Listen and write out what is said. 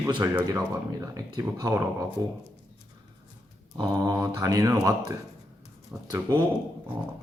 전력이라고 합니다. Active power라고 하고 단위는 와트고.